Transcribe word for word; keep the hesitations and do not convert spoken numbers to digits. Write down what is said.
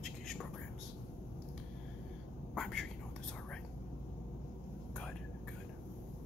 Education programs. I'm sure you know what those are, right? Good, good.